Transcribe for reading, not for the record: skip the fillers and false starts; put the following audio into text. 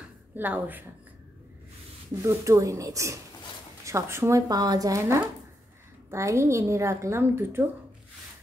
লাউ শাক দুটো এনেছি, সব সময় পাওয়া যায় না, তাই এনে রাখলাম দুটো।